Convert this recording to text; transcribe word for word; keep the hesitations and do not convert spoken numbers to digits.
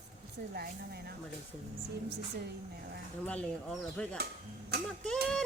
ซื้อหลายเนาะแม่เนาะ บ่ได้ซื้อ ซิมซื่อๆอีแม่ว่า แล้วมาเลขออกแล้วเพิ่นก็เอามากิน